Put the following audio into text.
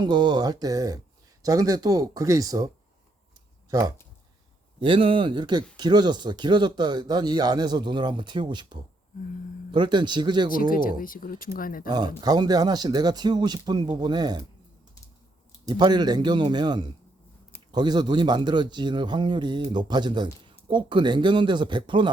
거 할 때. 자, 근데 또 그게 있어. 자, 얘는 이렇게 길어졌어. 길어졌다. 난 이 안에서 눈을 한번 틔우고 싶어. 그럴 땐 지그재그로 지그재그식으로 중간에다 가운데 하나씩 내가 틔우고 싶은 부분에 이파리를 남겨놓으면 거기서 눈이 만들어지는 확률이 높아진다. 꼭 그 남겨놓은 데서 100%